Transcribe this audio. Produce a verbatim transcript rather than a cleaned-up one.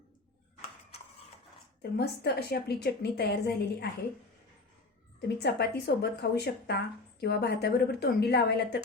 तर मस्त अशी आपली चटणी तयार झालेली आहे. तुम्ही चपातीसोबत खाऊ शकता किंवा भाताबरोबर तोंडी लावायला तर.